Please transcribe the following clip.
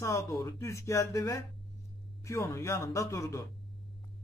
Sağa doğru düz geldi ve piyonun yanında durdu.